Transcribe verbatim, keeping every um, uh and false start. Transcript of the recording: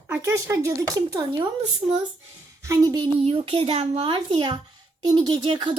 Arkadaşlar, cadı kim tanıyor musunuz? Hani beni yok eden vardı ya. Beni geceye kadar